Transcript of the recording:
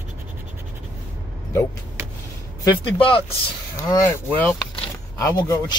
Nope. 50 bucks. All right, well, I will go.